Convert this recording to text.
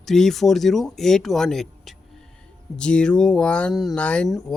340818, 019।